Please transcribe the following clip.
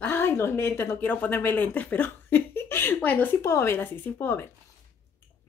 Ay, los lentes, no quiero ponerme lentes, pero bueno, sí puedo ver así, sí puedo ver.